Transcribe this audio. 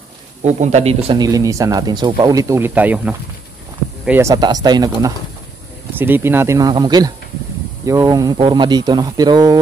Pupunta dito sa nilinisan natin. So paulit-ulit tayo, no. Kaya sa taas tayo naguna. Silipin natin mga kamukil yung forma dito, no. Pero